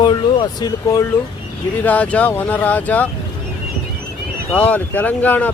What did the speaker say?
కోళ్ళు, అసీలు కోళ్ళు, గిరిరాజ, వనరాజ కావాలి. తెలంగాణ.